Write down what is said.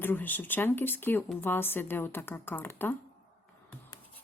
Другий Шевченківський, у вас іде отака карта.